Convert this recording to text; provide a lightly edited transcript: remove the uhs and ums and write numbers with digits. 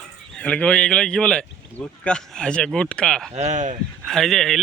এগুলো কি বলে? গুটকা। আচ্ছা, গুটকা। হ্যাঁ। এই যে।